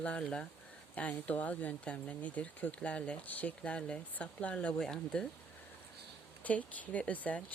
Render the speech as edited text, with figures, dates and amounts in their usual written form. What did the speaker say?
Yani doğal yöntemle nedir? Köklerle, çiçeklerle, saplarla boyandı. Tek ve özel.